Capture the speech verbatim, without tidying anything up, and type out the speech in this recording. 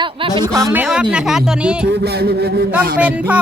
ว่าเป็นของแม่ออฟนะคะ ตัวนี้ ต้องเป็นพ่อ